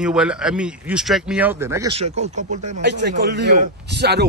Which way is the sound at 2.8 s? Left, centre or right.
Right.